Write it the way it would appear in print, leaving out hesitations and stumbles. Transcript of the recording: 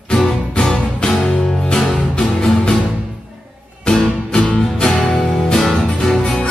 (no speech)